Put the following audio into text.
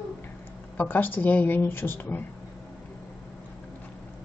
Пока что я ее не чувствую.